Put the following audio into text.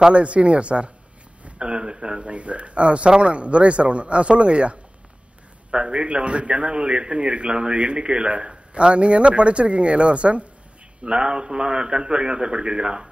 College senior sir. Thanks sir. Saravanan, Durai Saravanan. சொல்லுங்க ஐயா. Sir, வீட்டில் வந்து ஜன்னல்கள் எத்தனை இருக்கலாம் எண்ணிக்கையில்? நீங்க என்ன படிச்சிருக்கீங்க இளவரசன்? நான் சும்மா 10th வரைக்கும் தான் சார் படிச்சிருக்கிறேன்.